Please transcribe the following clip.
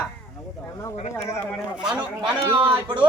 మనం ఇప్పుడు.